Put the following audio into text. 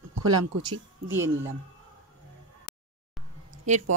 খোলামকুচি দিয়ে নিলাম। এরপর।